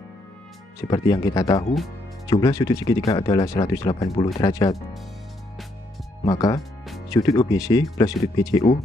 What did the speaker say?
Seperti yang kita tahu, jumlah sudut segitiga adalah 180 derajat. Maka, sudut OBC plus sudut BCO